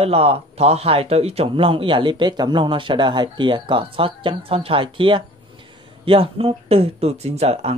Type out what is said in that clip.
Los thov hais rau ib tsoom mloog ib yam li peb cov mloog no sawv daws hais tias kom txhob ceeb txhob ntshai thiab. Yog hnub twg tus txiv ntxawm